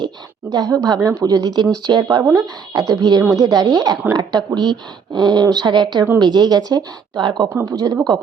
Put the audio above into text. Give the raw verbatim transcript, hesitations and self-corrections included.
যাই হোক, ভাবলাম পুজো দিতে নিশ্চয়ই আর পারবো না এত ভিড়ের মধ্যে দাঁড়িয়ে। এখন আটটা কুড়ি, সাড়ে আটটা এরকম বেজেই গেছে, তো আর কখন পুজো দেবো, কখন।